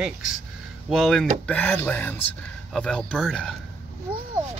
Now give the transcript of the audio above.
Makes while in the Badlands of Alberta. Whoa.